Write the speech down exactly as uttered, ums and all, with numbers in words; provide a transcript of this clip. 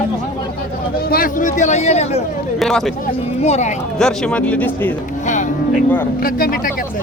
पाच रुपये त्याला येलेलं मोर आहे. जर्शी मधली दिसते. हा. बर. कमी टाक्यातलं.